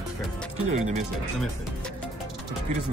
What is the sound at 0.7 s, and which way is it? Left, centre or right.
Speech, centre.